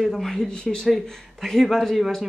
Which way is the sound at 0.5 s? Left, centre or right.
Centre.